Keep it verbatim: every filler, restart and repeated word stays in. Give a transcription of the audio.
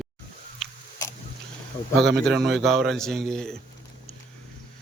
बघा मित्रांनो, हे गावरान शेंगे.